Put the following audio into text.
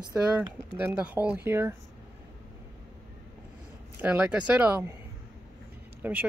It's there, then the hole here. And like I said, let me show